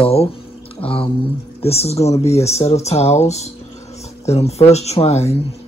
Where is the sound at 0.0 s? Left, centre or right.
Left.